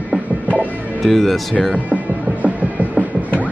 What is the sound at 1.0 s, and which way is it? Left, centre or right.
Speech, centre.